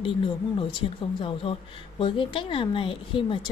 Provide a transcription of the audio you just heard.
Đi nướng bằng nồi chiên không dầu thôi. Với cái cách làm này, khi mà.